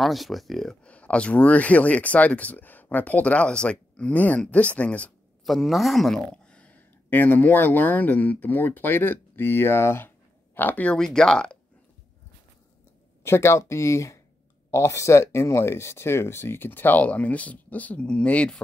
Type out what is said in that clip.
Honest with you, I was really excited because when I pulled it out, I was like, man, this thing is phenomenal. And the more I learned and the more we played it, the happier we got. Check out the offset inlays too, so you can tell. I mean, this is made for.